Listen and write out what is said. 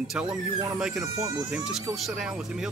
Tell him you want to make an appointment with him. Just go sit down with him. He'll